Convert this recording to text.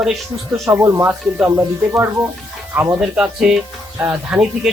সুস্থ সবল মাছ কিন্তু আমরা দিতে পারবো। আমাদের কাছে ধানি থেকে।